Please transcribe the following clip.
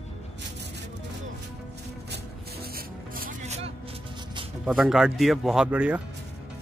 पतंग काट दी है, बहुत बढ़िया।